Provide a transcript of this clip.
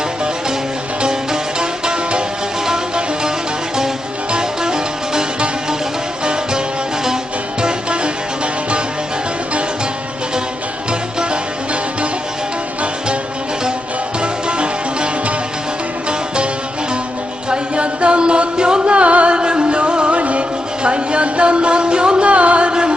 Kayadan ot yolarım loli, kayadan ot yolarım.